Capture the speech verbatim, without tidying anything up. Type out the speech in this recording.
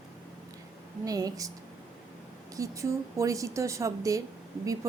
Next, কিছু পরিচিত শব্দের বিপরীত।